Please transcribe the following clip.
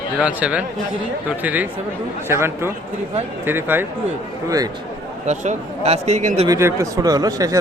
01723723528। দর্শক, আজকেই কিন্তু ভিডিও একটু ছোটো হলো, শেষের।